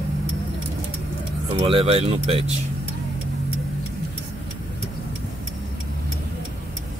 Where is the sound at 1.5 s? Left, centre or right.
Right.